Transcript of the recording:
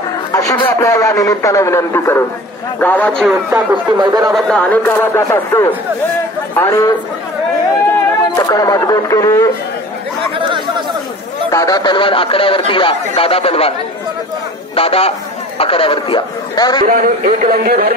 अशी मी आपल्या या निमित्तानं विनंती करेन. गावाची एकता कुस्ती मैदानामधनं अनेक गावात जात असते आणि पकड मजबूत केली. दादा पलवान आकड्यावरती या, दादा पलवान, दादा आकड्यावरती या. आणि एक लंगी भरली.